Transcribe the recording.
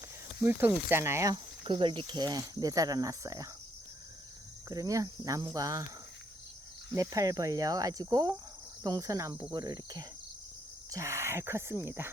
물통 있잖아요. 그걸 이렇게 매달아 놨어요. 그러면 나무가 네 팔 벌려 가지고 동서남북으로 이렇게 잘 컸습니다.